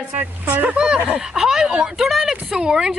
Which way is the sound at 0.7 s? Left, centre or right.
Centre.